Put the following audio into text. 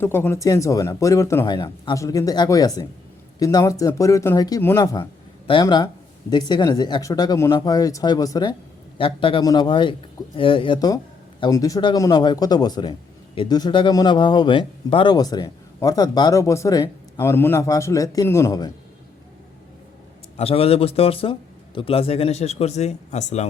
কখনো চেঞ্জ হবে না, পরিবর্তন হয় না, আসল কিন্তু একই আছে, কিন্তু আমার পরিবর্তন হয় কি? মুনাফা। তাই আমরা দেখছি এখানে যে 100 টাকা মুনাফা হয় 6 বছরে, 1 টাকা মুনাফা হয় এত, এবং 200 টাকা মুনাফা হয় কত বছরে? এই 200 টাকা মুনাফা হবে 12 বছরে, অর্থাৎ 12 বছরে আমার মুনাফা আসলে 3 গুণ হবে। আশা করি যে বুঝতে পারছো। তো ক্লাস এখানে শেষ করছি। আসসালাম।